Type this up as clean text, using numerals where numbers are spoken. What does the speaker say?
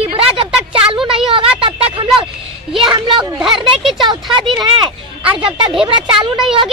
ढिबरा जब तक चालू नहीं होगा तब तक हम लोग धरने की चौथा दिन है और जब तक ढिबरा चालू नहीं होगी।